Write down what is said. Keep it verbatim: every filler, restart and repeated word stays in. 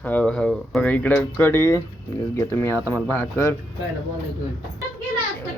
हो हो बघा इकडे कढी घेतो मी आता मला भाकर. काय बोलायचं?